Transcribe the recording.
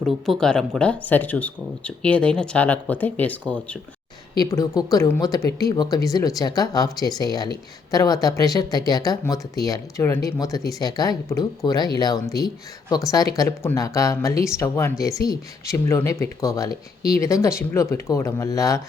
ఇప్పుడు ఉప్పు కారం కూడా సరి చూసుకోవచ్చు. ఏదైనా చాలకపోతే వేసుకోవచ్చు. ఇప్పుడు కుక్కరు మూత పెట్టి ఒక విజిల్ వచ్చాక ఆఫ్ చేసేయాలి. తర్వాత ప్రెషర్ తగ్గాక మూత తీయాలి. చూడండి, మూత తీసాక ఇప్పుడు కూర ఇలా ఉంది. ఒకసారి కలుపుకున్నాక మళ్ళీ స్టవ్ ఆన్ చేసి షిమ్లోనే పెట్టుకోవాలి. ఈ విధంగా షిమ్లో పెట్టుకోవడం వల్ల